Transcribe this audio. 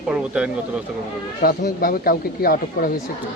পরবর্তী আইনগত ব্যবস্থা গ্রহণ করবো। প্রাথমিকভাবে কাউকে কি আটক করা হয়েছে কি?